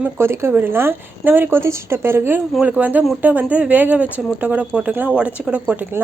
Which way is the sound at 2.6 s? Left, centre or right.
Right.